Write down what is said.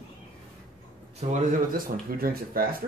So what is it with this one? Who drinks it faster?